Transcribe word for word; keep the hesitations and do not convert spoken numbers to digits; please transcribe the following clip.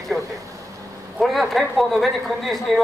協定、これが憲法の上に君臨している。